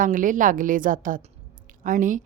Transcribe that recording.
चांगले लागले जातात. आणि.